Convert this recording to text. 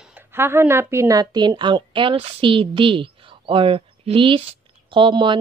Hahanapin natin ang LCD or least common.